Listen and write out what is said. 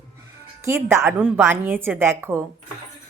কি দারুণ বানিয়েছে দেখো।